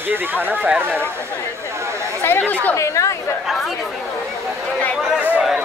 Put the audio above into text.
ये दिखाना fire marathon. ये दिखा।